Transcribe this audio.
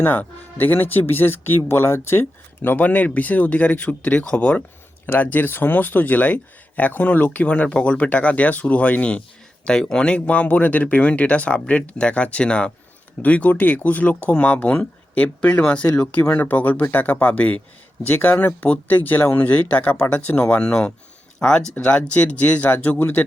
না। দেখে নিচ্ছি বিশেষ কী বলা হচ্ছে। নবান্নের বিশেষ আধিকারিক সূত্রে খবর, রাজ্যের সমস্ত জেলায় এখনও লক্ষ্মী ভাণ্ডার প্রকল্পের টাকা দেওয়া শুরু হয়নি। তাই অনেক মা বোনেদের payment status update দেখাচ্ছে না। 2 কোটি 21 লক্ষ মা বোন এপ্রিল মাসে লক্ষ্মী ভাণ্ডার প্রকল্পের টাকা পাবে, যে কারণে প্রত্যেক জেলা অনুযায়ী টাকা পাঠাচ্ছে নবান্ন। আজ রাজ্যের যে রাজ্যগুলিতে।